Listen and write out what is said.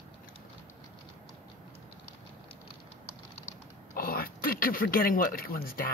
Oh, I freaking forgetting what one's down.